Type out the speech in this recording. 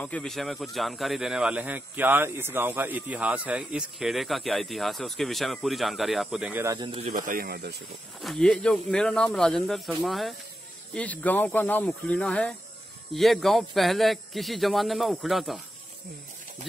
के विषय में कुछ जानकारी देने वाले हैं। क्या इस गांव का इतिहास है, इस खेड़े का क्या इतिहास है, उसके विषय में पूरी जानकारी आपको देंगे। राजेंद्र जी बताइए हमारे दर्शकों को। ये जो मेरा नाम राजेंद्र शर्मा है, इस गांव का नाम उखलीना है। ये गांव पहले किसी जमाने में उखड़ा था।